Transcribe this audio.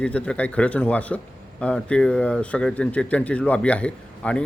तर काही खरंच न हो असं ते सगळे त्यांचीच लॉबी आहे आणि.